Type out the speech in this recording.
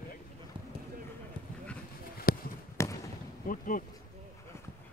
Gut, gut.